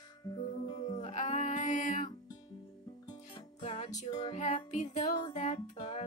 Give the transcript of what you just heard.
Who I am. Glad you're happy though, that part.